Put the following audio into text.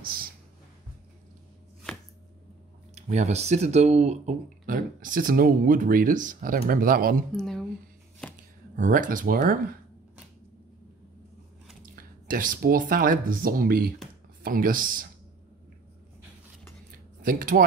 We have a Citadel, oh no, Citanul Woodreaders. I don't remember that one. No. Reckless Worm. Deathspore Thallid, the zombie fungus. Think Twice.